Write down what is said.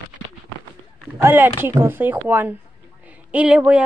Hola chicos, soy Juan y les voy a